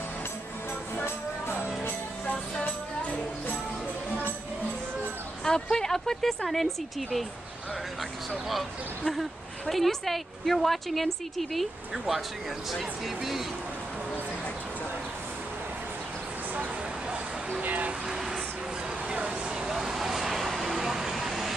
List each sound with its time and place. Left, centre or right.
5.4 s speech: centre
8.5 s a woman's voice: centre
11.9 s a woman's voice: centre
16.5 s vehicle: right
18.0 s music: centre
19.2 s vehicle: right; by 21.5 s centre